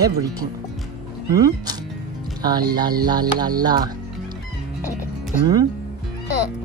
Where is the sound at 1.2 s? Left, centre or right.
Centre.